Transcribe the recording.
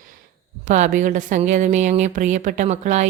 പാപികളുടെ സങ്കേതമേ, അങ്ങേ പ്രിയപ്പെട്ട മക്കളായി.